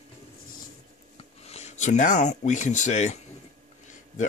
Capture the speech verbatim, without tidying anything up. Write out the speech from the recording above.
So now we can say that